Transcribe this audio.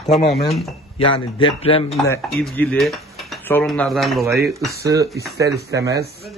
Tamamen yani depremle ilgili sorunlardan dolayı ısı ister istemez.